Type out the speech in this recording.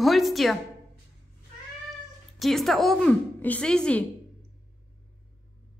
Hol's dir. Die ist da oben. Ich sehe sie.